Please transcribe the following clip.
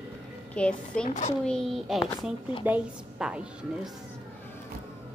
Que é 110 páginas.